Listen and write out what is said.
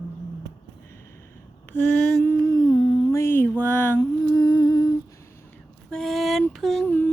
พึ่งไม่หวัง แฟนพึ่ง